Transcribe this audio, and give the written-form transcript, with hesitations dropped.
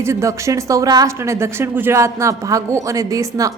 જ દક્ષિણ સૌરાષ્ટ્ર અને દક્ષિણ ગુજરાતના ભાગો અને દેશના